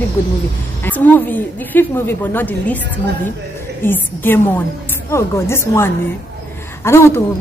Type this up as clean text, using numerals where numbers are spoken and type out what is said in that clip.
Good movie. And movie, the fifth movie, but not the least movie, is Game On. Oh god, this one, eh? I don't want to.